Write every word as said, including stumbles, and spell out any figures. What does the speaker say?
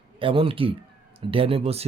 এমনকি ড্যানেবো।